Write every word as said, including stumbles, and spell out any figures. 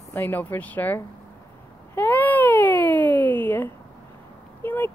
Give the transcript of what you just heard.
I know for sure. Hey! You like